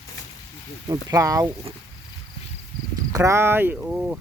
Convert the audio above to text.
มะพร้าว คล้าย โอ้